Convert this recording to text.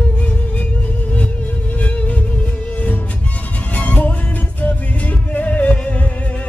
Morena es la Virgen.